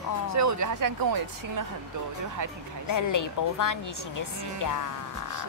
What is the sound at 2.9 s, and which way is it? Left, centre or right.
Speech, left.